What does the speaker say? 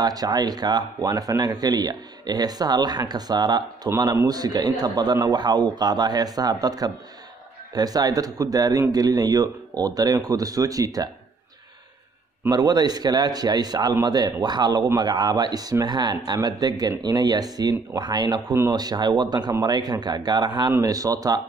Jacaylka ah, waana fanaanka keliya ee heesaha laxanka saara, tumana muusiga. Inta badanna waxa uu qaadaa heesaha ay dadka ku daarin gelinayo oo dareenkooda soo jiita. Marwada Iskalaaji ay iscalmadeen waxaa lagu magacaabaa Ismahaan ama Degan Ina Yaasiin, waxayna ku nooshahay wadanka Maraykanka, gaar ahaan Minnesota.